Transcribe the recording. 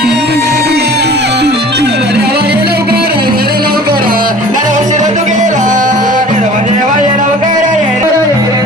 देवा ये लवकर, ये लवकर, उशीर तू गेला. देवा ये लवकर, ये.